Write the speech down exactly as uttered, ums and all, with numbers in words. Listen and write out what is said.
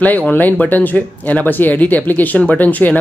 Apply online button છે, એના પછી edit application button છે, એના.